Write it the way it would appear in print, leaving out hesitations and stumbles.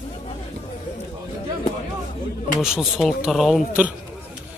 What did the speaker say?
Мына ушул солуктар алыныптыр.